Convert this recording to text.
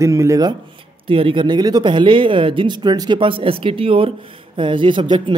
दिन मिलेगा तैयारी करने के लिए। तो पहले जिन स्टूडेंट्स के पास SKT और ये सब्जेक्ट।